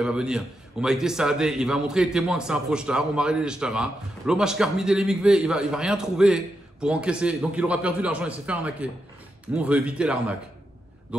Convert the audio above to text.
Il va venir. On m'a été saadé, il va montrer les témoins que c'est un faux shtar, on m'a les shtara. L'omashkar midele mikve, il va rien trouver pour encaisser. Donc il aura perdu l'argent, il s'est fait arnaquer. Nous, on veut éviter l'arnaque.